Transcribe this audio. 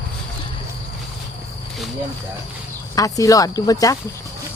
ทุเรียนจ้ะ อาจสิรอดอยู่บ่จัก